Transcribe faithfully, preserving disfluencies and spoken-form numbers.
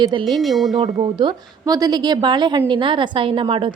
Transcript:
ವಿಡಿಯೋದಲ್ಲಿ ನೀವು ನೋಡ್ಬೋದು. ಮೊದಲಿಗೆ ಬಾಳೆಹಣ್ಣಿನ ರಸಾಯನ ಮಾಡೋದು.